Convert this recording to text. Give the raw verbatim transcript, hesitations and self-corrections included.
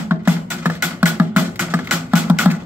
(no speech)